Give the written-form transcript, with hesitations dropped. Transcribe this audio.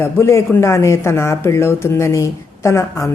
డబ్బు లేకుండానే తన పెళ్ళవుతుందని, తన.